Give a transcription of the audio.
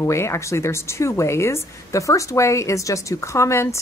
Actually, there's two ways. The first way is just to comment.